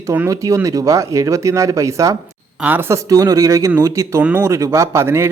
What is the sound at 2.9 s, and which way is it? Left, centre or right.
Speech, right.